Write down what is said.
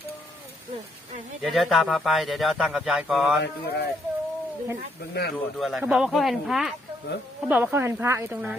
เดี๋ยวตาพาไปเดี๋ยวเอาตังค์กับยายก่อน ดูอะไรเบื้องหน้า ดูอะไร เขาบอกว่าเขาเห็นพระ เขาบอกว่าเขาเห็นพระอยู่ตรงนั้น